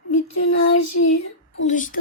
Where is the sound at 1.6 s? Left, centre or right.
Left.